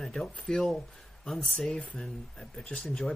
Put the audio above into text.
I don't feel unsafe, and I just enjoy.